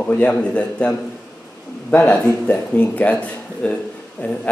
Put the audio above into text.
Ahogy említettem, belevittek minket.